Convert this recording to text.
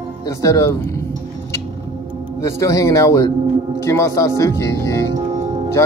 Instead of, they're still hanging out with Kimon Satsuki, John.